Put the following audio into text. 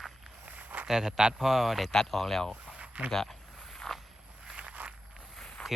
แต่ถ้าตัดพอได้ตัดออกแล้ว มันก็